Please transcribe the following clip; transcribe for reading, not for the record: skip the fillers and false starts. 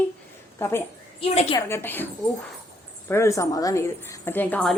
അപ്പം ഇവിടേക്ക് ഇറങ്ങട്ടെ. ഓ, ഇപ്പോഴൊരു സമാധാനം. ഇത് മറ്റേ ഞാൻ കാല്.